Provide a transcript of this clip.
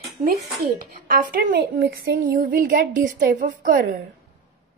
Mix it. After mixing, you will get this type of color.